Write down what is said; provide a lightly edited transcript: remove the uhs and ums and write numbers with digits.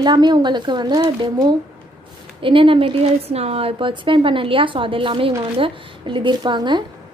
எல்லாமே உங்களுக்கு வந்து டெமோ என்னென்ன மெட்டீரியல்ஸ் நான் இப்போ எக்ஸ்பிளைன் பண்ணேன் இல்லையா, ஸோ அது எல்லாமே இவங்க வந்து எழுதியிருப்பாங்க.